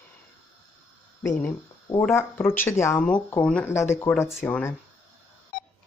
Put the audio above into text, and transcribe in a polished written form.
Bene, ora procediamo con la decorazione.